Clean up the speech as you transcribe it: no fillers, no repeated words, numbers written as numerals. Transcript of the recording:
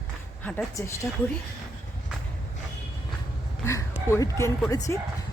হাঁটার চেষ্টা করি। ওয়েট গেইন করেছি।